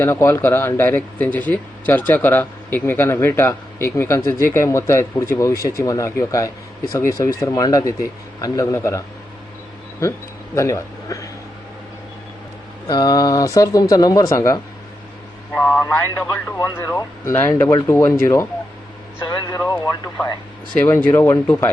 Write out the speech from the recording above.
त्यांना कॉल करा आणि डायरेक्ट त्यांच्याशी चर्चा करा, एकमेकांना भेटा, एकमेकांचं जे काही मतं आहेत पुढची भविष्याची म्हणा किंवा काय, ते सगळी सविस्तर मांडा तिथे आणि लग्न करा. हं? धन्यवाद. सर, तुमचा नंबर सांगा. 92210. 92210. 70125. 70125.